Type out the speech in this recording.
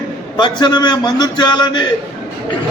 తక్షణమే మంజూరు చేయాలని.